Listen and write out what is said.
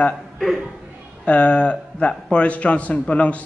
That Boris Johnson belongs